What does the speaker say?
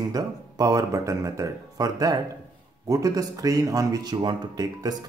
The power button method. For that, go to the screen on which you want to take the